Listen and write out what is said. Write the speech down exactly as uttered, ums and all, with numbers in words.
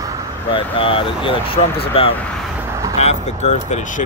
But uh, the, yeah, the trunk is about half the girth that it should.